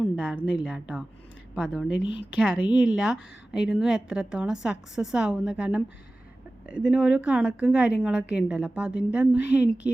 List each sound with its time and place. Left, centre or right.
0.0 s a sound: centre
0.6 s a woman's voice: centre
2.0 s speech: left
2.3 s a woman's voice: centre